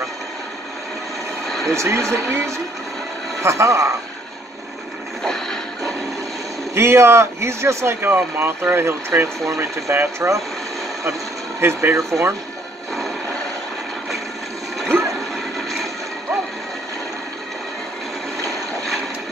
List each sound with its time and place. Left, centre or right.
1.7 s speech: right
5.2 s music: centre
6.7 s speech: right
11.6 s speech: right